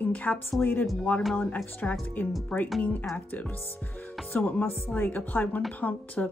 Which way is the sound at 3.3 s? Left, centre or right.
Left.